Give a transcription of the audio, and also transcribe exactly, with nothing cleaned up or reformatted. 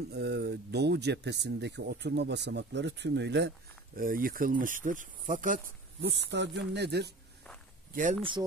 E, doğu cephesindeki oturma basamakları tümüyle e, yıkılmıştır. Fakat bu stadyum nedir? Gelmiş.